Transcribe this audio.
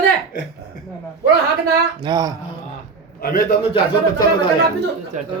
બોલો હા કે ના? ના. અમે તમને 450 તમે આપી દો.